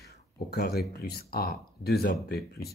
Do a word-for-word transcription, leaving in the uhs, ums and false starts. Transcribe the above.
au carré plus A deux A B plus.